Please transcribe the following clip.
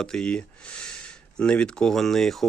її ні від кого не ховати.